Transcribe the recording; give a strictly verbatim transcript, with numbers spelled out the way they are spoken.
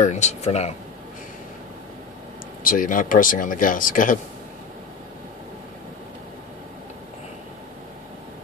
Turns for now. So you're not pressing on the gas. Go ahead.